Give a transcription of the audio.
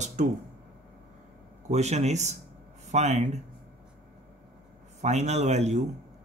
2. Question is, find final value.